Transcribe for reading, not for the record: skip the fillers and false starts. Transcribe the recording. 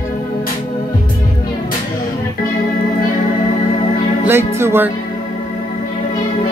Late to work.